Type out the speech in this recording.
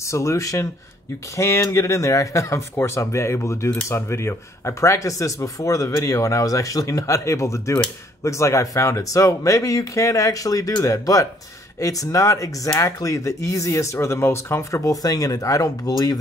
solution. You can get it in there. Of course, I'm able to do this on video. I practiced this before the video and I was actually not able to do it. Looks like I found it. So maybe you can actually do that, but it's not exactly the easiest or the most comfortable thing, and I don't believe